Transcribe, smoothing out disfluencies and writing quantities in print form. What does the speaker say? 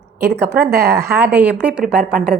இதுக்கப்புறம் இந்த hair dye எப்படி ப்ரிப்பேர் பண்ணுறது?